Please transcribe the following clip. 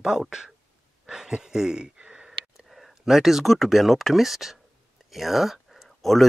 About. Now it is good to be an optimist. Yeah. Always.